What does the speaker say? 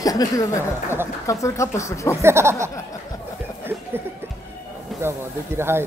やめてください。それカットしときます。僕はもうできる範囲。